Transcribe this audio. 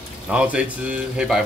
然后这只黑白。